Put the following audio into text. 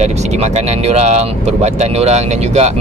Dari segi makanan diorang, perubatan diorang dan juga.